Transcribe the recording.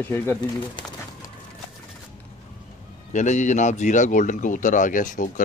Share कर दीजिएगा। चले जी जनाब, जीरा गोल्डन कबूतर आ गया, शौक कर।